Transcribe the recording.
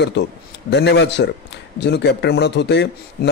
करतो. धन्यवाद सर. जणू कॅप्टन म्हणत होते.